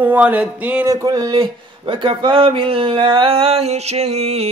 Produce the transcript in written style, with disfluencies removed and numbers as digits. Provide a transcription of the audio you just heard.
على الدين كله وكفى بالله شهيدا.